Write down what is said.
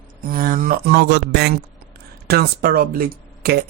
Nagad bank transfer oblique.